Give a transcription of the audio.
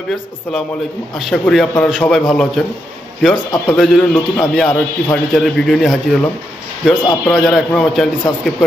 Viewers, আসসালামু আলাইকুম। আশা করি আপনারা সবাই ভালো আছেন। ভিউয়ার্স, আপনাদের জন্য নতুন আমি আরও একটি ফার্নিচারের ভিডিও নিয়ে হাজির হলাম। ভিউয়ার্স, আপনারা যারা এখন আমার চ্যানেলটি সাবস্ক্রাইব করেন।